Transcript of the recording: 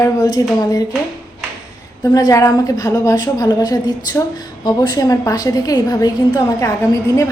বলছি তোমাদেরকে, তোমরা যারা আমাকে ভালোবাসো, ভালোবাসা দিচ্ছ, অবশ্যই আমার পাশে থেকে এইভাবেই কিন্তু আমাকে আগামী দিনে।